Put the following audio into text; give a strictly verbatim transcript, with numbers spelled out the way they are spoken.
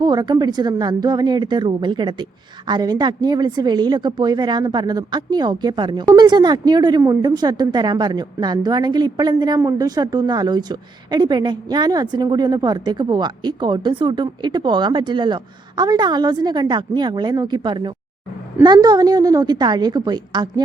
ഉറക്കം പിടിച്ചതും നന്ദു അവനെ എടുത്ത് റൂമിൽ കിടത്തി. അരവിന്ദ് അഗ്നിയെ വിളിച്ച് വെളിയിലൊക്കെ പോയി വരാമെന്ന് പറഞ്ഞതും അഗ്നി ഓക്കെ പറഞ്ഞു. റൂമിൽ ചെന്ന് അഗ്നിയോട് ഒരു മുണ്ടും ഷർട്ടും തരാൻ പറഞ്ഞു. നന്ദു ആണെങ്കിൽ ഇപ്പോൾ എന്തിനാ മുണ്ടും ഷർട്ടും എന്ന് ആലോചിച്ചു. എടി പെണ്ണെ, ഞാനും അച്ഛനും കൂടി ഒന്ന് പുറത്തേക്ക് പോവാ, ഈ കോട്ടും സൂട്ടും ഇട്ട് പോകാൻ പറ്റില്ലല്ലോ. അവളുടെ ആലോചന കണ്ട് അഗ്നി അവളെ നോക്കി പറഞ്ഞു. നന്ദു അവനെ ഒന്ന് നോക്കി താഴേക്ക് പോയി. അഗ്നി.